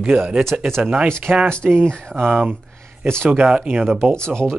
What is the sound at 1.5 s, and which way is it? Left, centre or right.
Speech, centre.